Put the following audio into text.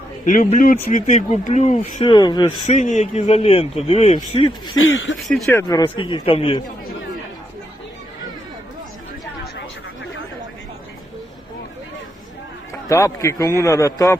Люблю цветы, куплю, все, вже сині, як ізолента. Диви, всі, всі, всі четверо, скільки їх там є. Тапки, кому надо тапки.